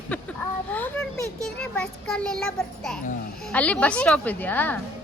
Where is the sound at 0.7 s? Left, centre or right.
Centre.